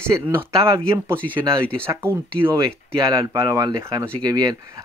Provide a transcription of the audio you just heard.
No estaba bien posicionado y te saca un tiro bestial al palo más lejano. Así que bien.